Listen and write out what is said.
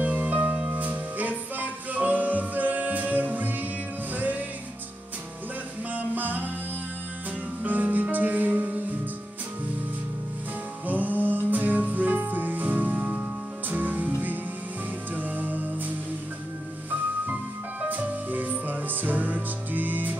If I go there real late, let my mind meditate on everything to be done. If I search deep.